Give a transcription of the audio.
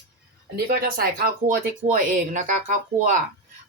อันนี้ก็จะใส่ข้าวคั่วที่คั่วเองนะคะข้าวคั่ว